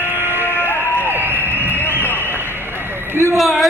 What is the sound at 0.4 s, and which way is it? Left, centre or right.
Music, left.